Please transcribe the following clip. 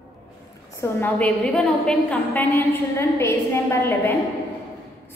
So now everyone open Companion Children, page number 11.